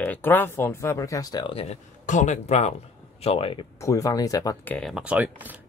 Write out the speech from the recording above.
Graf von Faber-Castell 嘅 Cognac Brown 作為配翻呢隻筆嘅墨水。